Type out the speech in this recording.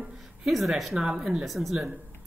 his rationale and lessons learned.